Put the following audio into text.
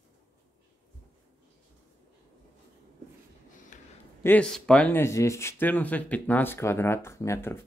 И спальня здесь 14-15 квадратных метров.